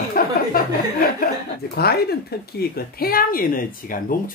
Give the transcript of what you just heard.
이제 과일은 특히 그 태양 에너지가 농축.